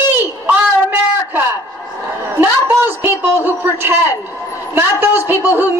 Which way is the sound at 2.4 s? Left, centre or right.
Right.